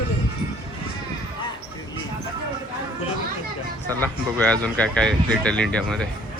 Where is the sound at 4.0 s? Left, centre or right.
Centre.